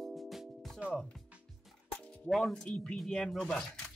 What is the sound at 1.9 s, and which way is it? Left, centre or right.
Music, centre.